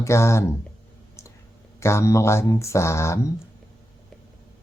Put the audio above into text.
การ กำลังสาม